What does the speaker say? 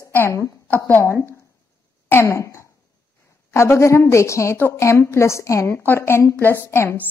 M upon mn। अब अगर हम देखें तो m plus N और n plus m।